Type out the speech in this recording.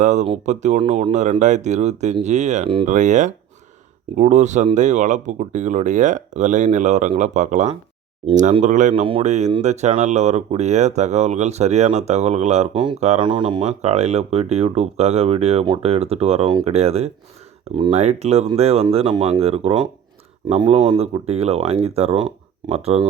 அதாவது 31/1/2025 அன்றைய கூடூர் சந்தை வளர்ப்பு குட்டிகளுடைய விலை நிலவரங்களை பார்க்கலாம். நண்பர்களே, நம்முடைய இந்த சேனலில் வரக்கூடிய தகவல்கள் சரியான தகவல்களாக இருக்கும். காரணம், நம்ம காலையில் போயிட்டு யூடியூப்காக வீடியோ மட்டும் எடுத்துகிட்டு வரவும் கிடையாது. நைட்லேருந்தே வந்து நம்ம அங்கே இருக்கிறோம். நம்மளும் வந்து குட்டிகளை வாங்கி தர்றோம். மற்றவங்க.